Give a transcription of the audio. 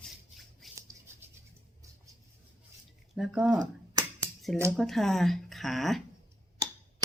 แล้วก็ เสร็จแล้วก็ทาขา